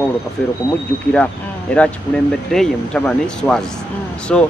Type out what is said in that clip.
Paulo Kafeero kumujjukira, era akikulembedde ye mutabani Swaz. So.